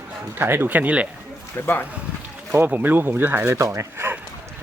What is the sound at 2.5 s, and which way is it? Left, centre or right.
Speech, right.